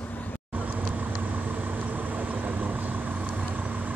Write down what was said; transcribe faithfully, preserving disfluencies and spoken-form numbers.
I had notes.